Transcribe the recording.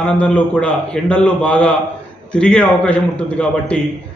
ఆనందంలో కూడా ఎండల్లో బాగా తిరిగే అవకాశం ఉంటుంది కాబట్టి.